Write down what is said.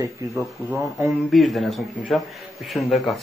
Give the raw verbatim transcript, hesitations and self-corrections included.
səkkiz, doqquz, on, on bir dənəsini tutmuşam. Üçünü də qaçırdım.